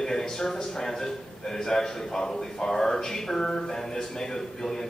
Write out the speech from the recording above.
Getting surface transit that is actually probably far cheaper than this mega billion.